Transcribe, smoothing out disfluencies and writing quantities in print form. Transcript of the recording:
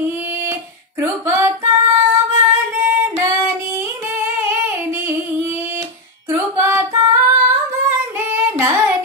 కృప కావలెనని నేని, కృప కావలెనని.